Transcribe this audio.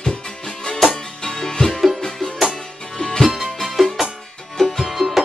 (no speech)